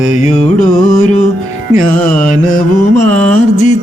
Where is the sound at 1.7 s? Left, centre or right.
Right.